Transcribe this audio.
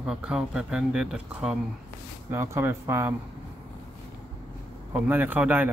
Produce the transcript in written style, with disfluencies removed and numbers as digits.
ก็เข้าไป plantdex.com แล้วเข้าไปฟาร์ม ผมน่าจะเข้าได้แหละ